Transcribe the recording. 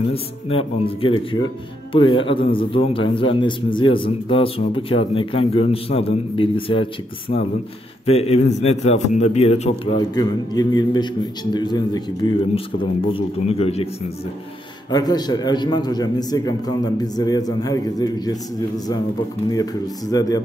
Ne yapmanız gerekiyor? Buraya adınızı, doğum tarihinizi, anne isminizi yazın. Daha sonra bu kağıdın ekran görüntüsünü alın, bilgisayar çıktısını alın ve evinizin etrafında bir yere toprağa gömün. 20-25 gün içinde üzerinizdeki büyü ve muskaların bozulduğunu göreceksinizdir. Arkadaşlar, Ercüment Hocam Instagram kanalından bizlere yazan herkese ücretsiz yıldızname bakımını yapıyoruz. Sizler de